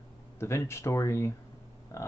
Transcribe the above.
The Vintage Story.